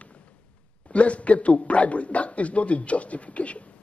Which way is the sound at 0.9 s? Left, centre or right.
Left.